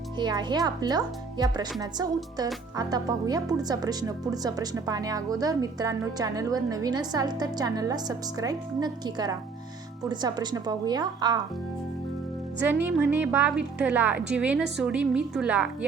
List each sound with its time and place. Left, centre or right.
0.2 s speech: centre
12.8 s a woman's voice: centre